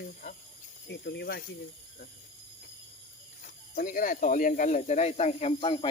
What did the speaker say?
นี่ตรงนี้ว่างที่นึง ตรงนี้ก็ได้ต่อเรียงกันเลยจะได้ตั้งแคมป์ตั้งไฟ